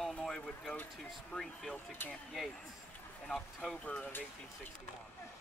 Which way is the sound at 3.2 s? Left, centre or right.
Centre.